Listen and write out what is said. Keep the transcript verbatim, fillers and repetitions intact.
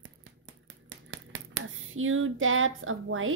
A few dabs of white.